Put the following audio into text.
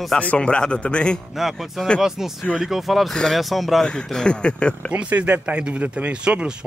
Tá assombrada também? Não, aconteceu um negócio no fio ali que eu vou falar pra vocês, tá meio assombrado aquele trem lá. Como vocês devem estar em dúvida também sobre o som